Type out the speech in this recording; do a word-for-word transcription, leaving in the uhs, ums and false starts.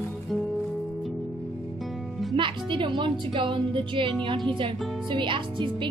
Max didn't want to go on the journey on his own, so he asked his big